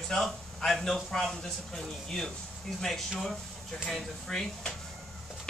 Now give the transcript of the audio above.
Yourself, I have no problem disciplining you. Please make sure that your hands are free.